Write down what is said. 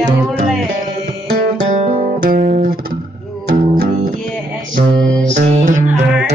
泪，如你也是心儿。